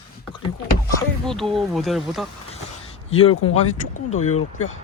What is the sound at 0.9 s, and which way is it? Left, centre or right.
Speech, centre.